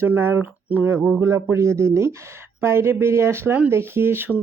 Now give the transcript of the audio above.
জন্য আর ওগুলা পরিয়ে দিইনি। বাইরে বেরিয়ে আসলাম, দেখি।